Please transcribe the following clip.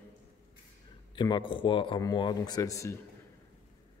Et ma croix à moi, donc celle-ci.